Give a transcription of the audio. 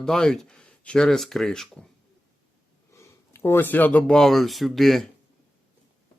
Через кришку. Ось я додав сюди.